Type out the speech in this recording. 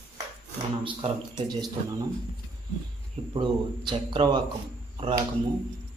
నా నమస్కారం తెలియజేస్తున్నాను. ఇప్పుడు చక్రవాకం రాగము.